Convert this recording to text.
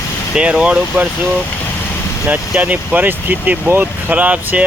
તે રોડ ઉપર છું ને અત્યારની પરિસ્થિતિ બહુ જ ખરાબ છે.